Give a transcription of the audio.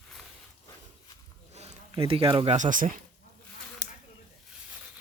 এদিকে আরও গাছ আছে।